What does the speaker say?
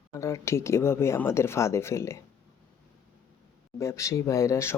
তারা ঠিক এভাবে আমাদের ফাঁদে ফেলে। ব্যবসায়ী ভাইরা।